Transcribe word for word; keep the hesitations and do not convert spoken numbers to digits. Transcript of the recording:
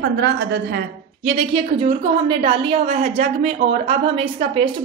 पंद्रह अदद हैं। ये देखिए खजूर को हमने डाल लिया हुआ है जग में और अब हमें इसका पेस्ट।